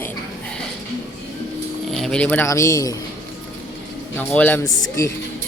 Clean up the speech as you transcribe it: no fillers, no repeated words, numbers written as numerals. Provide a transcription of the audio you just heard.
Eh, bili muna kami ng ulam ski.